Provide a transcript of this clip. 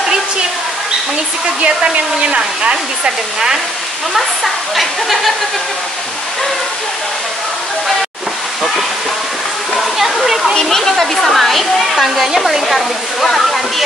Licin. Mengisi kegiatan yang menyenangkan bisa dengan memasak. Ini kita bisa naik, tangganya melingkar begitu, hati-hati.